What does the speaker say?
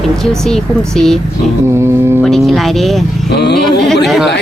เป็น QC คุมสี บ่ได้ขี้ลายเด้ เออ บ่ได้คิดหลาย